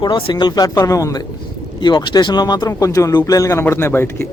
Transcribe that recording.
కూడా సింగిల్ ప్లాట్ఫామే ఉంది. ఈ ఒక స్టేషన్లో మాత్రం కొంచెం లూప్ లైన్లు కనబడుతున్నాయి బయటికి.